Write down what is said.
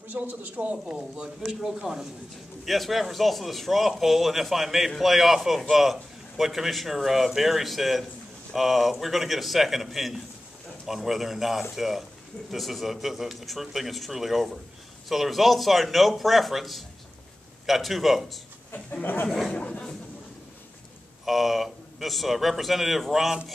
Results of the straw poll. Commissioner O'Connor, please. Yes, we have results of the straw poll, and if I may play off of what Commissioner Barry said, we're going to get a second opinion on whether or not this is the true thing is truly over. So the results are no preference, got 2 votes. This Representative Ron